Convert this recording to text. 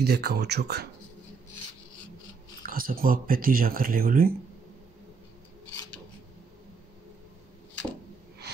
De cauciuc ca să coac pe tija cârligului.